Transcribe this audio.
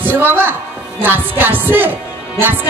বাবা গাছ কাটছে, গাছ।